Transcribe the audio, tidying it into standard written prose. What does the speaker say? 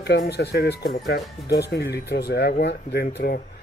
Lo que vamos a hacer es colocar 2 mililitros de agua dentro